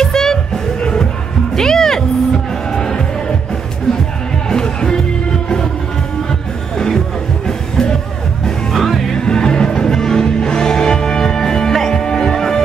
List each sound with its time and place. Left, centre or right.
0.0 s music: centre
1.6 s music: centre
4.5 s music: centre
8.7 s music: centre